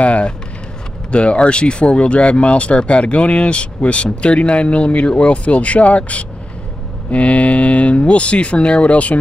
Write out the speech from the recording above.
The RC four-wheel drive Milestar Patagonias with some 39mm oil-filled shocks, and we'll see from there what else we